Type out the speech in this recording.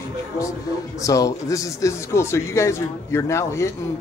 So this is cool. So you guys you're now hitting.